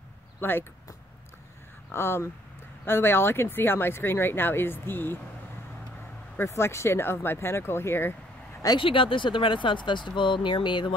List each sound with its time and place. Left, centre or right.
0.4 s speech: left
1.9 s speech: left
6.3 s speech: left
8.7 s speech: left